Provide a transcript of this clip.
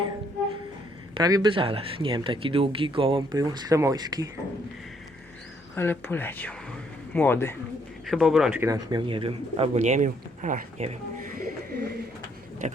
Prawie by zalazł. Nie wiem, taki długi gołąb był, zamojski. Ale poleciał. Młody. Chyba obrączki nawet miał, nie wiem. Albo nie miał. A, nie wiem. Tak.